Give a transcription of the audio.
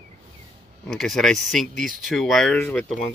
Like I said, I synced these two wires with the ones.